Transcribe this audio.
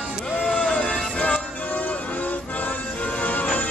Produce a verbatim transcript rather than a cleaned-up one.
Серця не дає.